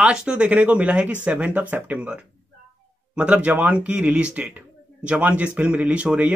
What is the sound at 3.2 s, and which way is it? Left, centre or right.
Speech, right.